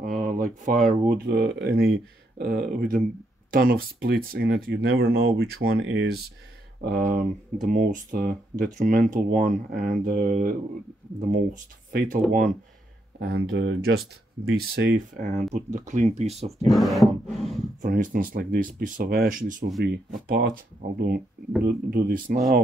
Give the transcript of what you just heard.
like firewood, any with a ton of splits in it. You never know which one is the most detrimental one and the most fatal one. And just be safe and put the clean piece of timber on. For instance, like this piece of ash, this will be a pot. I'll do this now.